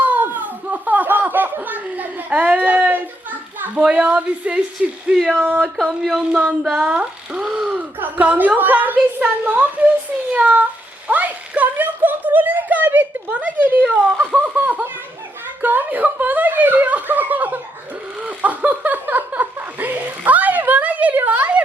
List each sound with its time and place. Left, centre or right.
0.0 s laughter: right
3.8 s speech: centre
5.3 s speech: right
5.7 s speech: centre
6.3 s speech: centre
7.9 s a woman's voice: right
11.1 s a sound: right
13.7 s speech: right
18.2 s chuckle: right